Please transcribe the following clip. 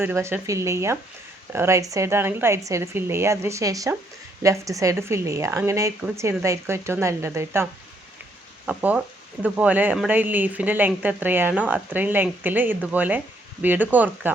ഒരു വശം ഫില്ല് ചെയ്യാം. റൈറ്റ് സൈഡാണെങ്കിൽ right side fill ചെയ്യുക, അതിനുശേഷം left side fill ചെയ്യുക. അങ്ങനെ ആയിരിക്കും ചെയ്യുന്നതായിരിക്കും ഏറ്റവും നല്ലത് കേട്ടോ. അപ്പോൾ ഇതുപോലെ നമ്മുടെ ഈ ലീഫിന്റെ ലെങ്ത്ത് എത്രയാണോ അത്രയും ലെങ്ത്തിൽ ഇതുപോലെ ബീഡ് കോർക്കാം.